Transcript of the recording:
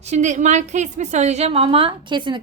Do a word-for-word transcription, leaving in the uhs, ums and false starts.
Şimdi marka ismi söyleyeceğim ama kesinlikle.